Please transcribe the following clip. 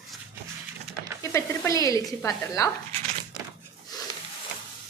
இப்போ திருப்பள்ளி எழுச்சி பார்த்துடலாம்.